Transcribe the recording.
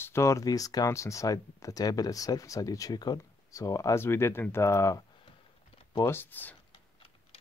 Store these counts inside the table itself, inside each record. So as we did in the posts.